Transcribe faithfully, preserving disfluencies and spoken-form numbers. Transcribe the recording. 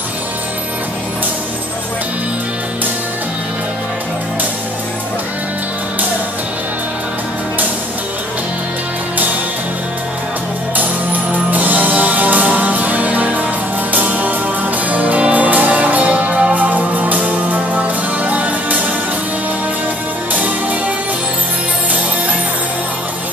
(no speech)